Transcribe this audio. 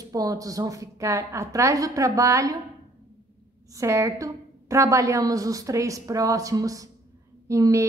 Pontos vão ficar atrás do trabalho, certo? Trabalhamos os três próximos em meio.